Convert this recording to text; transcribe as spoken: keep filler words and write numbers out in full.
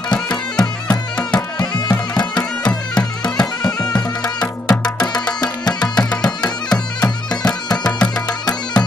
(no speech)